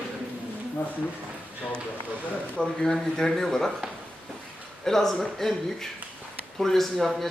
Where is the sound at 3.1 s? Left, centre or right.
Centre.